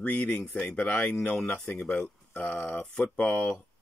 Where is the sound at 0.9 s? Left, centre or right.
Left.